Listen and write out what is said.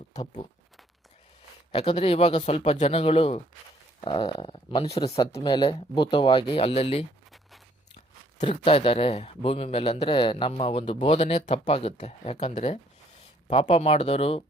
ತಪ್ಪು. ಯಾಕಂದರೆ ಇವಾಗ ಸ್ವಲ್ಪ ಜನಗಳು ಮನುಷ್ಯರು ಸತ್ತ ಮೇಲೆ ಭೂತವಾಗಿ ಅಲ್ಲಲ್ಲಿ ತಿರುಗ್ತಾ ಇದ್ದಾರೆ ಭೂಮಿ ಮೇಲೆ ಅಂದರೆ ನಮ್ಮ ಒಂದು ಬೋಧನೆ ತಪ್ಪಾಗುತ್ತೆ. ಯಾಕಂದರೆ ಪಾಪ ಮಾಡಿದವರು.